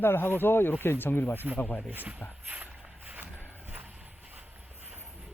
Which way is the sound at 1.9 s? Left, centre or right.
Right.